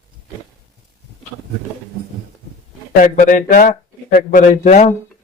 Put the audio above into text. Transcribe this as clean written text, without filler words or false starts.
একবার এটা, একবার এটা।